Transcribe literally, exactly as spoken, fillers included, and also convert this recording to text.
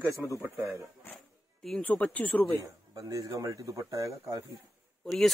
का इसमें दुपट्टा आएगा। तीन सौ पच्चीस रुपये। जी हाँ, बंदेज का मल्टी दुपट्टा आएगा काफी। और ये।